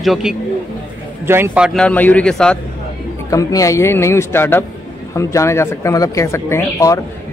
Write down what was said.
जो कि joint partner Mayuri के साथ कंपनी आई है, न्यू स्टार्टअप हम जाने जा सकते हैं, मतलब कह सकते हैं। और।